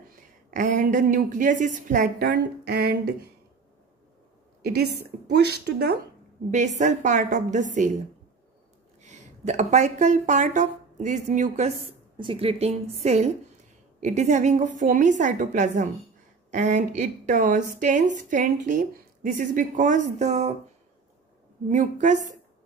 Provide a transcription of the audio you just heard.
and the nucleus is flattened and it is pushed to the basal part of the cell. The apical part of this mucus secreting cell, it is having a foamy cytoplasm and it stains faintly. This is because the mucus